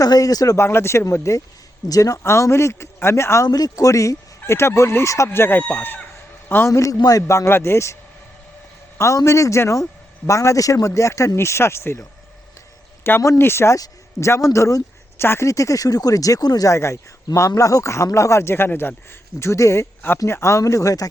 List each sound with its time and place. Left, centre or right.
0.0 s speech: left
0.5 s speech: left
2.2 s speech: left
3.4 s speech: left
9.0 s speech: left
13.1 s speech: left
13.7 s speech: left
16.7 s speech: left